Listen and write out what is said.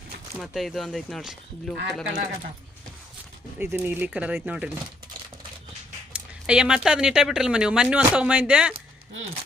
ಮತ್ತು ಇದು ಒಂದು ಐತೆ ನೋಡ್ರಿ, ಬ್ಲೂ ಕಲರ್. ಇದು ನೀಲಿ ಕಲರ್ ಐತೆ ನೋಡ್ರಿ ಇಲ್ಲಿ. ಅಯ್ಯ, ಮತ್ತೆ ಅದನ್ನ ಇಟ್ಟ ಬಿಟ್ರಲ್ಲ ನೀವು. ಮೊನ್ನೆ ಒಂದು ತೊಗೊಂಬಂದೆ.